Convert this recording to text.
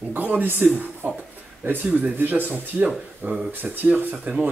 Donc grandissez-vous. Hop. Là, ici, vous allez déjà sentir que ça tire certainement.